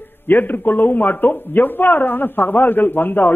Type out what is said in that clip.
ஏற்றுக்கொள்ளவும் மாட்டோம். எவ்வாறான சவால்கள் வந்தாலும்.